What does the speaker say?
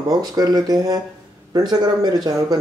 Unbox कर लेते हैं। फ्रेंड्स, अगर आप मेरे चैनल पर